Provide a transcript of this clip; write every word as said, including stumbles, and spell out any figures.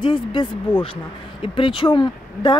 Здесь безбожно. И причем даже